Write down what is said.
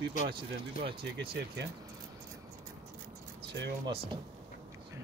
Bir bahçeden bir bahçeye geçerken şey olmasın.